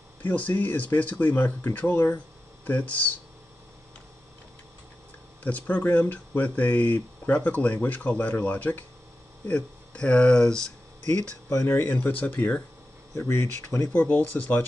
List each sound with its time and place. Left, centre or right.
0.2 s speech: left
5.4 s speech: left
11.6 s speech: left
13.3 s speech: left
13.9 s speech: left